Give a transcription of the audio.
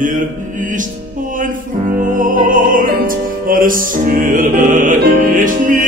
Er ist mein Freund, als stürbe ich.